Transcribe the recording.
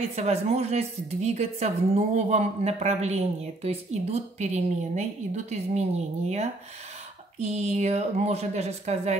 Возможность двигаться в новом направлении, то есть идут перемены, идут изменения, и можно даже сказать,